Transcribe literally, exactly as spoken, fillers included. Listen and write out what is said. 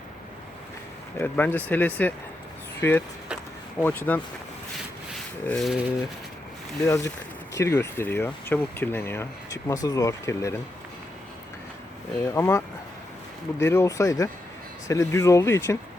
Evet, bence selesi süet o açıdan ee, birazcık kir gösteriyor. Çabuk kirleniyor. Çıkması zor kirlerin. Ee, ama bu deri olsaydı sele düz olduğu için.